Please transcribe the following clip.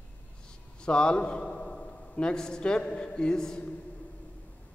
Solve. Next step is.